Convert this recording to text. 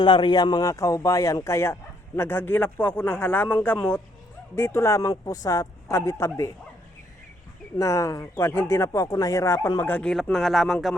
Malaria, mga kaubayan, kaya naghagilap po ako ng halamang gamot dito lamang po sa tabi-tabi na kuan, hindi na po ako nahirapan maghagilap ng halamang gamot.